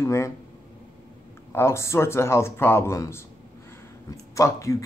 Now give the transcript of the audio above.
Man. All sorts of health problems. And fuck you.